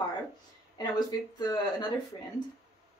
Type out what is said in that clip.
And I was with another friend.